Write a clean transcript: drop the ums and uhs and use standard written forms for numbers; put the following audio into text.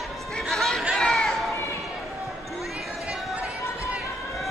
Stay behind her!